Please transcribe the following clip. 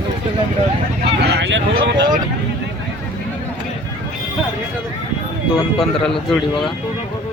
2.15ला जोडी बघा.